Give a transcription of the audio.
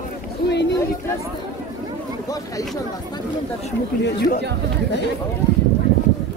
او اینی.